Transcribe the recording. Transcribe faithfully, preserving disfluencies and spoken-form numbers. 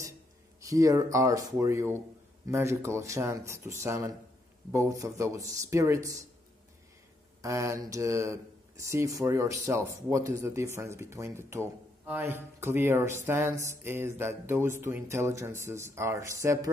Here are for you magical chants to summon both of those spirits, and uh, see for yourself what is the difference between the two. My clear stance is that those two intelligences are separate.